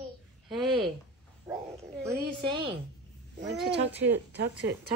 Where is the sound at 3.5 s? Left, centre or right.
Centre.